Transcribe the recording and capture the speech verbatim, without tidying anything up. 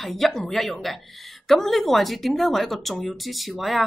係一模一樣嘅。咁呢個位置點解為一個重要支持位啊？